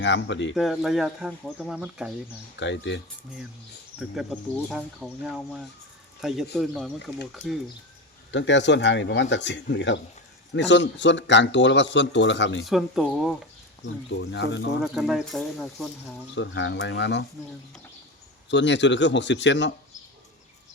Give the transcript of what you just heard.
งามพอดี แต่ระยะทางของอาตมามันไกลนะ ไกลติ แม่นตั้งแต่ประตูทางเขายาวมา ถ้าเฮ็ดตัวน้อยมันก็บ่คือ ตั้งแต่ส่วนหางนี่ประมาณจักเซนครับนี่ส่วนกลางตัวแล้วว่าส่วนตัวแล้วครับนี่ ส่วนโต ส่วนตัวยาว ส่วน เลยเนาะ โตแล้วก็ไล่ไปนะส่วนหาง ส่วนหางไล่มาเนาะ แม่น ส่วนใหญ่สุดก็คือ60เซนเนาะ